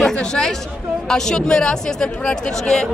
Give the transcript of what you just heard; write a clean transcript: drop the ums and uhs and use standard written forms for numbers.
2006, a siódmy raz jestem praktycznie.